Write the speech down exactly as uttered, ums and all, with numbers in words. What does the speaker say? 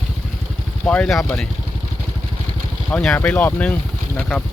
ปล่อยเลยครับบัดนี้ เอาหญ้าไปรอบนึงนะครับ